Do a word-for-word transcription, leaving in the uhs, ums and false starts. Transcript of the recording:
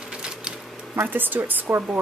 Martha Stewart scoreboard.